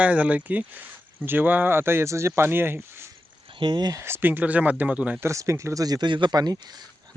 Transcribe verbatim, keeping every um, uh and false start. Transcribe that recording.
काय झालं आहे की जेव्हा आता याचं जे पाणी आहे हे स्प्रिंकलरच्या माध्यमातून आहे, तर स्प्रिंकलरचं जिथं जिथं पाणी.